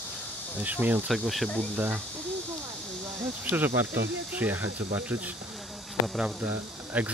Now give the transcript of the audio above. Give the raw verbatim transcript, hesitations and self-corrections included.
Śmiejącego się Buddę. Więc myślę, że warto przyjechać, zobaczyć. Jest naprawdę.